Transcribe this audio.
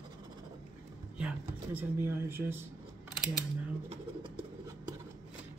Yeah, it's gonna be just, yeah, now.